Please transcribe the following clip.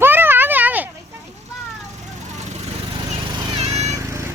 બરોબર, આવે આવે.